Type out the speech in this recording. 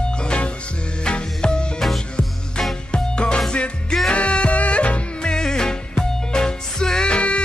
Conversation. 'Cause it gives me sweet.